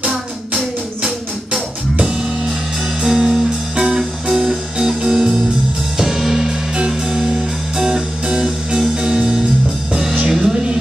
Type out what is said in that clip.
One, two, three, four. 12。